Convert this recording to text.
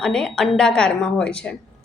અને અંડાકારમાં હોય છે.